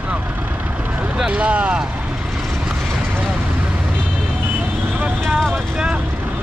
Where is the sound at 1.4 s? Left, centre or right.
Right.